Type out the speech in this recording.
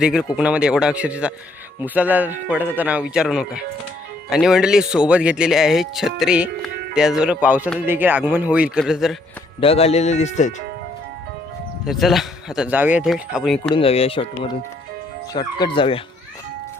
देखील कोकणामध्ये एवढा अक्षरशः मुसळधार पडत होता ना, विचारू नका. आणि मंडळी, सोबत घेतलेली आहे छत्री. त्याचबरोबर पावसाचं देखील आगमन होईल, खरं तर ढग आलेले दिसत आहेत. तर चला, आता जाऊया थेट. आपण इकडून जाऊया, शॉर्टमधून शॉर्टकट जाऊया.